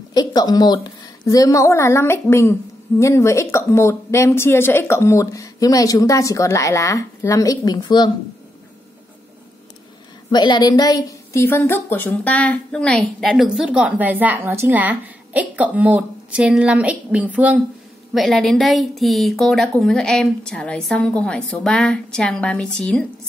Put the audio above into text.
X cộng 1. Dưới mẫu là 5x bình nhân với x cộng 1 đem chia cho x cộng 1. Lúc này chúng ta chỉ còn lại là 5x bình phương. Vậy là đến đây thì phân thức của chúng ta lúc này đã được rút gọn về dạng đó chính là x cộng 1 trên 5x bình phương. Vậy là đến đây thì cô đã cùng với các em trả lời xong câu hỏi số 3 trang 39.